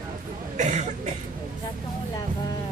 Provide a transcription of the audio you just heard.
Raton laveur.